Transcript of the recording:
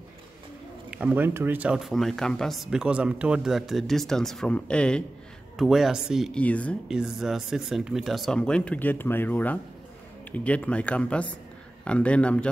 I'm going to reach out for my compass because I'm told that the distance from A to where C is 6 centimeters. So I'm going to get my ruler, get my compass, and then I'm just